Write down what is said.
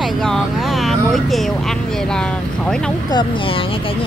Sài Gòn á, buổi chiều ăn vậy là khỏi nấu cơm nhà nghe cả nhà.